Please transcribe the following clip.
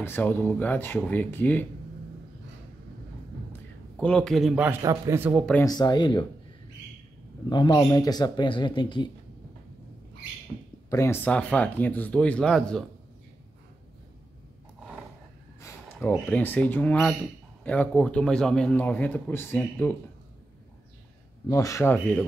Ele saiu do lugar, deixa eu ver aqui. Coloquei ele embaixo da prensa, eu vou prensar ele, ó. Normalmente essa prensa a gente tem que prensar a faquinha dos dois lados, ó. Ó, prensei de um lado, ela cortou mais ou menos 90% do nosso chaveiro.